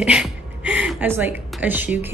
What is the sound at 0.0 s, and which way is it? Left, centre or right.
Speech, centre.